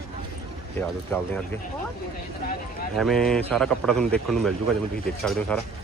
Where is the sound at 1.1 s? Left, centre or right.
Centre.